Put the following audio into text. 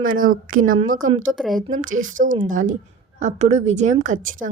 మనకి నమ్మకంతో ప్రయత్నం చేస్తూ ఉండాలి. అప్పుడు విజయం ఖచ్చితంగా.